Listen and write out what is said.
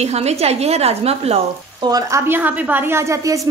हमें चाहिए है राजमा पुलाव। और अब यहाँ पे बारी आ जाती है इसमें।